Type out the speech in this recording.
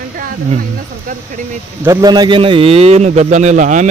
ಗದ್ದಲನಾಗೇನು ಏನು ಗದ್ದಲನೇ ಇಲ್ಲ. ಆಮೇಲೆ.